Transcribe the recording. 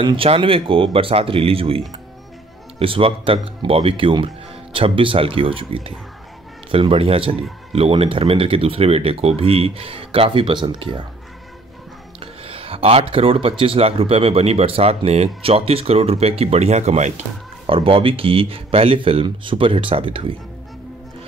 95 को बरसात रिलीज हुई। इस वक्त तक बॉबी की उम्र 26 साल की हो चुकी थी। फिल्म बढ़िया चली, लोगों ने धर्मेंद्र के दूसरे बेटे को भी काफ़ी पसंद किया। 8 करोड़ 25 लाख रुपए में बनी बरसात ने 34 करोड़ रुपए की बढ़िया कमाई की और बॉबी की पहली फिल्म सुपरहिट साबित हुई।